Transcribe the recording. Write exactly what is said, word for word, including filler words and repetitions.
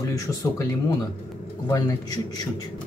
Еще сока лимона, буквально чуть-чуть.